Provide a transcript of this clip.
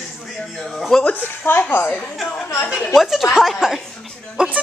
What's a try hard? What's a try hard? What's a